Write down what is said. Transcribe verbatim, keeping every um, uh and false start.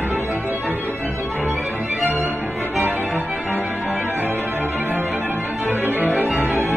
(no speech)